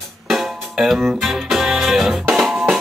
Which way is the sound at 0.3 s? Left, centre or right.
Centre.